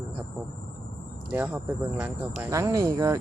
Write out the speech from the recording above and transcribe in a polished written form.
ครับผม เดี๋ยวเราไปเบิ่งหลังต่อไป หลังนี้ก็